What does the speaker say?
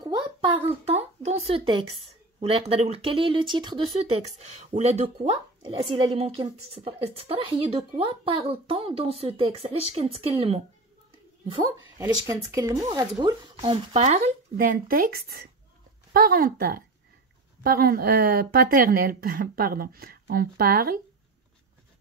Quoi parle-t-on dans ce texte؟ ولا يقدر يقول quel est le titre de ce texte؟ ولا de quoi. الأسئلة اللي ممكن تطرح هي de quoi parle-t-on dans ce texte؟ علاش كنتكلموا؟ مفهوم؟ علاش كنتكلموا؟ غتقول on parle d'un texte parental, paternel, pardon, on parle.